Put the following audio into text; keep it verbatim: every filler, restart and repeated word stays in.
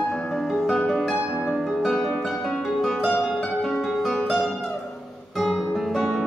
(no speech)